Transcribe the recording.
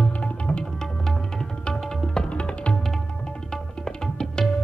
(no speech)